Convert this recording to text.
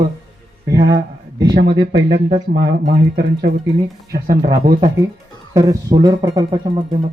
ह्या देशामध्ये पहिल्यांदाच महावितरणच्या वतीने शासन राबवत आहे. तर सोलर प्रकल्पाच्या माध्यमातून.